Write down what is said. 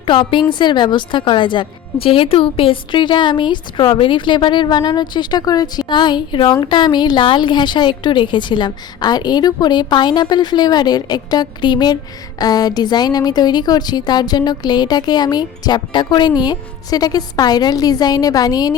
টপিংসের ব্যবস্থা করা যাক। যেহেতু পেস্ট্রিটা আমি স্ট্রবেরি ফ্লেভারের বানানোর চেষ্টা করেছি, তাই রঙটা আমি লাল ঘেঁষা একটু রেখেছিলাম। আর এর উপরে পাইনাপেল ফ্লেভারের একটা ক্রিমের ডিজাইন আমি তৈরি করছি। তার জন্য ক্লেটাকে আমি চ্যাপটা করে নিয়ে সেটাকে স্পাইরাল ডিজাইনে বানিয়ে।